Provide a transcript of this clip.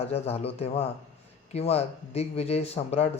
राजा झालो तेव्हा किंवा दिग्विजयी सम्राट.